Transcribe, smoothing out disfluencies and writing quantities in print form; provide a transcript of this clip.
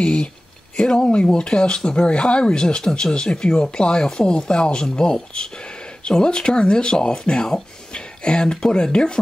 It only will test the very high resistances if you apply a full 1,000 volts. So let's turn this off now and put a different